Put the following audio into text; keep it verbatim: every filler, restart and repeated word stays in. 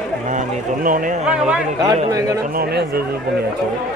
நீ சொன்னோடனே சொன்னோடனே இது பண்ணியாச்சு.